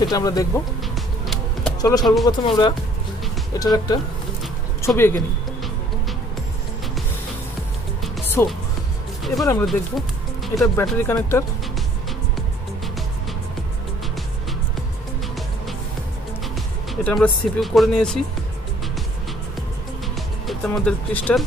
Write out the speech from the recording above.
সেটা আমরা দেখব। চলো সর্বপ্রথম আমরা এটার একটা ছবি এঁকে নিই। সো এবার আমরা দেখব এটা ব্যাটারি কানেক্টর, এটা আমরা সিপিইউ করে নিয়েছি, এটা আমাদের ক্রিস্টাল।